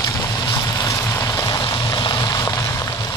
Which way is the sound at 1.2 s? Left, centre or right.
Left.